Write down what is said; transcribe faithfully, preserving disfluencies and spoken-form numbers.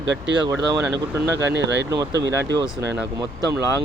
గట్టిగా కొడదామని అనుకుంటున్నా, కానీ రైడ్లు మొత్తం ఇలాంటివి వస్తున్నాయి నాకు. మొత్తం లాంగ్.